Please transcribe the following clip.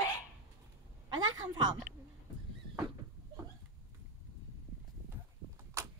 Where'd that come from?